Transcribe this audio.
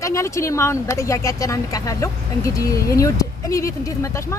ቀኛለች። እኔም አሁን በጥያቄ አጨናንቃታለሁ። እንግዲህ የኔ ውድ እኔ ቤት እንዴት መጣሽ?